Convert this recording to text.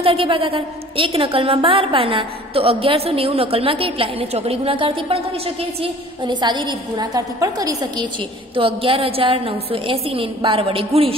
કે ભાગાકાર? એક નકલમાં 12 પાના, તો 1190 નકલમાં કેટલા? એને ચોકડી ગુણાકારથી પણ કરી શકીએ છીએ અને સાદી રીત ગુણાકારથી પણ કરી શકીએ છીએ. તો 11,980ને 12 વડે ગુણીશું.